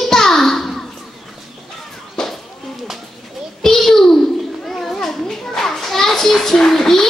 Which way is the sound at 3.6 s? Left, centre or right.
Centre.